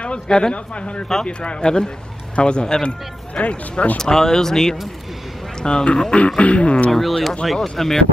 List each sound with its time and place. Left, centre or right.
0.0 s speech: left
4.0 s speech: centre; by 6.9 s left
6.9 s speech: centre